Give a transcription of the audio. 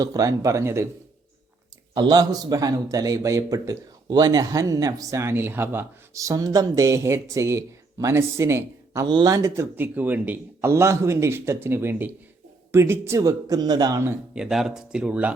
ഖുർആൻ പറഞ്ഞത് അള്ളാഹു സുബ്ഹാനഹു തആലയെ ഭയപ്പെട്ട് വനഹൻ നഫ്സ അനിൽ ഹവ, സ്വന്തം ദേഹേച്ഛയെ, മനസ്സിനെ അള്ളാഹിന്റെ തൃപ്തിക്ക് വേണ്ടി, അള്ളാഹുവിന്റെ ഇഷ്ടത്തിന് വേണ്ടി പിടിച്ചു വെക്കുന്നതാണ് യഥാർത്ഥത്തിലുള്ള.